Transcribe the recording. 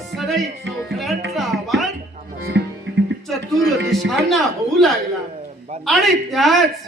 सनई चौकड्यांचा आवाज चतुर दिशांना होऊ लागला आणि त्याच.